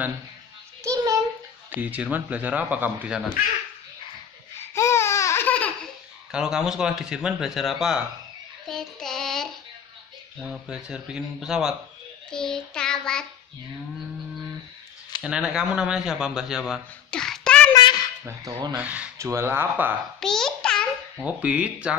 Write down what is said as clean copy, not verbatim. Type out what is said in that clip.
Jerman. Di Jerman belajar apa kamu di sana? Kalau kamu sekolah di Jerman belajar apa? Belajar. Belajar bikin pesawat. Di pesawat. Ya, nenek kamu namanya siapa? Mbah siapa? Tona. Mbah Tona. Jual apa? Pisang. Oh, pisang.